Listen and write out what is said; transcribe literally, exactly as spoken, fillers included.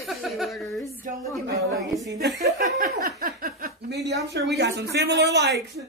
She orders. Don't look at my Oh, you seen that? Mindy, I'm sure we got some similar likes.